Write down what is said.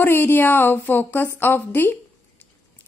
Area of focus of the